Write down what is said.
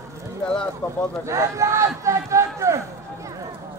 Innen láttam, bazd meg. Nem látsz, te köcsög!